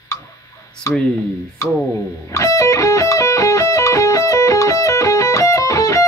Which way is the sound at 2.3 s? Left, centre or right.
Left.